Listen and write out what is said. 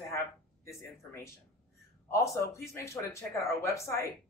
To have this information. Also, please make sure to check out our website.